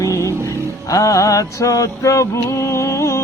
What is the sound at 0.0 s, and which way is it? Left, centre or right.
Music, left.